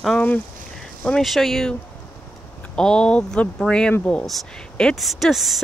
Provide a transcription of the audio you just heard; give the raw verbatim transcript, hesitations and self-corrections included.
Um, let me show you all the brambles. It's December.